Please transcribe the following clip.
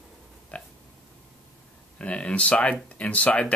And then inside